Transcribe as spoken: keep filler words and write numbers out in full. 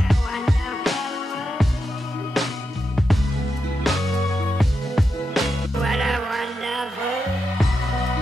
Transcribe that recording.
What a wonderful.